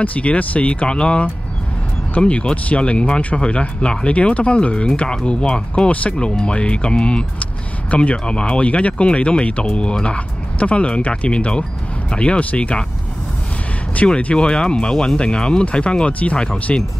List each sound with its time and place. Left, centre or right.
0.0 s speech: left
13.9 s speech: left